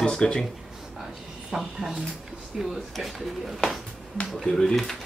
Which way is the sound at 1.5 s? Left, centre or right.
Centre.